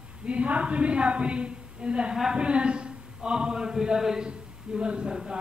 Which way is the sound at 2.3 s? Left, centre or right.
Right.